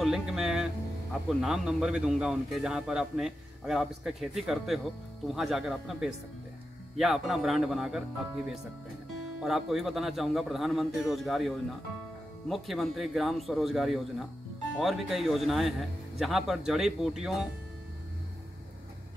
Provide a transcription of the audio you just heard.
Link में आपको नाम नंबर भी दूंगा उनके, जहां पर अपने अगर आप इसका खेती करते हो तो वहां जाकर अपना बेच सकते हैं या अपना ब्रांड बनाकर आप भी बेच सकते हैं। और आपको भी बताना चाहूँगा, प्रधानमंत्री रोजगार योजना, मुख्यमंत्री ग्राम स्वरोजगार योजना और भी कई योजनाएं हैं जहां पर जड़ी बूटियों।